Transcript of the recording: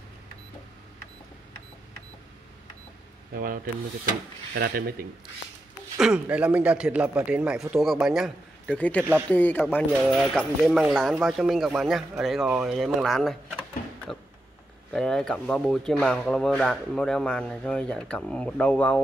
Vào trên máy tính, cài đặt trên máy tính. Đây là mình đã thiết lập ở trên máy photo các bạn nhé. Trước khi thiết lập thì các bạn nhớ cắm dây màng lán vào cho mình các bạn nhé. Ở đây có dây màng lán này. Cái này cắm vào bộ chia màn hoặc là vào model màn này, rồi cắm một đầu vào.